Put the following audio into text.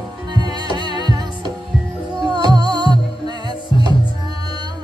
Nes.